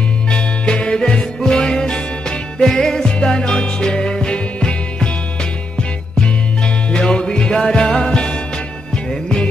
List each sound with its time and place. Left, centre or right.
0.3 s music: centre
6.2 s music: centre